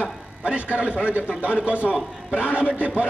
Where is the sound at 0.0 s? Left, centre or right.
Right.